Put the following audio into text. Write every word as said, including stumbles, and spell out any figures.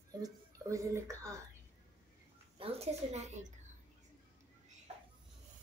It was, it was in the car. Mountains are not in cars.